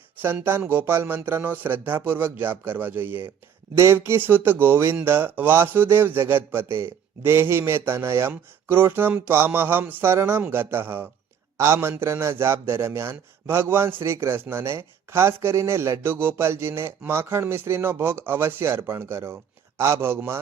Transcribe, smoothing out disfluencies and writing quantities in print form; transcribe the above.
સંતાન ગોપાલ મંત્રનો શ્રદ્ધાપૂર્વક જાપ કરવા જોઈએ. દેવકી સુત ગોવિંદ વાસુદેવ જગતપતે દેહી મે તનયમ કૃષ્ણમ ત્વામહમ શરણમ ગતઃ. આ મંત્રના જાપ દરમિયાન ભગવાન શ્રી કૃષ્ણને, ખાસ કરીને લડ્ડુ ગોપાલજીને માખણ મિશ્રીનો ભોગ અવશ્ય અર્પણ કરો. આ ભોગમાં